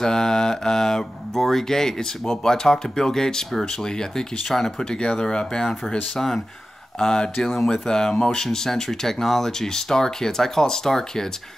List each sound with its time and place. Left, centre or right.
0.0 s speech: centre
4.9 s speech: centre